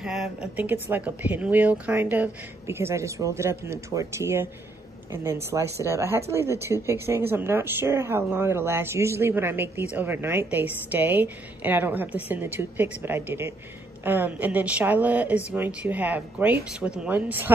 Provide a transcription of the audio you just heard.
I think it's like a pinwheel kind of, because I just rolled it up in the tortilla and then sliced it up. I had to leave the toothpicks in because I'm not sure how long it'll last. Usually when I make these overnight, they stay and I don't have to send the toothpicks, but I didn't. And then Shylah is going to have grapes with one